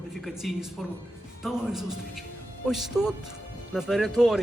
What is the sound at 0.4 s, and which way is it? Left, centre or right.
Speech, centre.